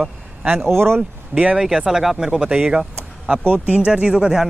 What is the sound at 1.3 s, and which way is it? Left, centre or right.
Speech, right.